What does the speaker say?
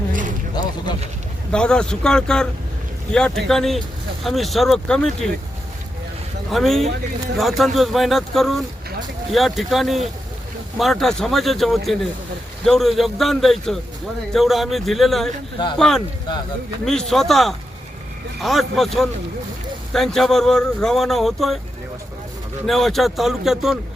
दादा सुकाळकर. या ठिकाणी आम्ही सर्व कमिटी आम्ही रात्रंदिवस मेहनत करून या ठिकाणी मराठा समाजाच्या वतीने जेवढं योगदान द्यायचं तेवढं आम्ही दिलेलं आहे. पण मी स्वतः आजपासून त्यांच्याबरोबर रवाना होतोय नेवाशा तालुक्यातून.